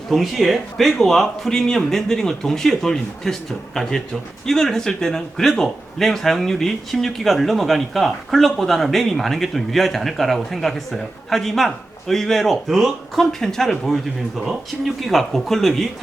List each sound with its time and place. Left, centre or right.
0.1 s speech: centre